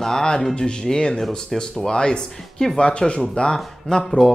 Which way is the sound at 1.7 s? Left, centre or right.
Left.